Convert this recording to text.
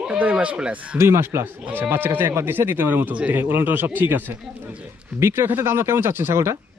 2 মাস plus. 2 মাস plus. আচ্ছা, বাচ্চা কাছে একবার দিছে, দ্বিতীয়বারের মতো। দেখে ওলান টোলান সব ঠিক আছে। বিক্রয় ক্ষেত্রে দাম কেমন চাচ্ছেন ছাগলটা?